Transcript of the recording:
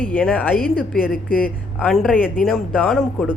என 5 பேருக்கு அன்றைய தினம் தானம் கொடுக்க.